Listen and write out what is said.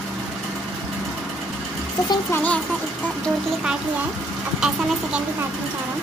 तो फ्रेंड्स मैंने ऐसा इसका डोर के लिए काट लिया है। अब ऐसा मैं सेकेंड भी काटने जा रहा हूँ।